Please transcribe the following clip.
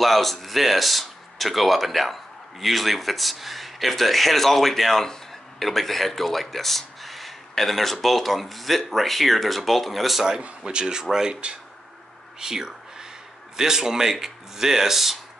Allows this to go up and down. Usually if the head is all the way down, it'll make the head go like this. And then there's a bolt on this right here. There's a bolt on the other side, which is right here. This will make this